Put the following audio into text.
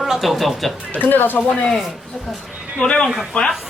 먹자, 먹자, 먹자. 근데 나 저번에 노래방 갈 거야?